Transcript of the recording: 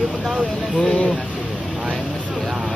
Oh.